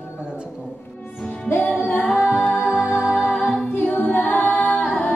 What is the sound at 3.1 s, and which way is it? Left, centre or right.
A capella, centre.